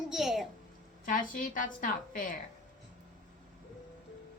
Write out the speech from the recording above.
Yeah. Joshie, that's not fair.